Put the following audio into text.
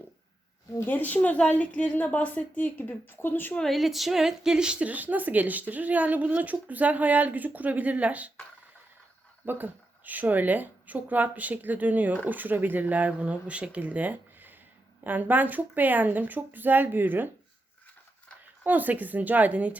Gelişim özelliklerine bahsettiği gibi konuşma ve iletişim, evet, geliştirir. Nasıl geliştirir? Yani bununla çok güzel hayal gücü kurabilirler. Bakın şöyle çok rahat bir şekilde dönüyor. Uçurabilirler bunu bu şekilde. Yani ben çok beğendim. Çok güzel bir ürün. 18. aydan itibaren.